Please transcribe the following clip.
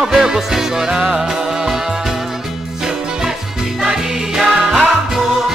Ver você chorar. Se eu pudesse, te daria amor.